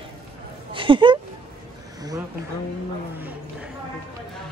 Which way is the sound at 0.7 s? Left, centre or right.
Centre.